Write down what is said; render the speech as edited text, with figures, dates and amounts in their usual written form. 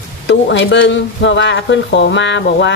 ตุให้เบิ่ง เพราะว่าเพิ่นขอมาบอกว่า